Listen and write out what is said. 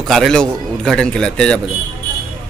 कार्यालय उद्घाटन केलं त्याच्याबद्दल.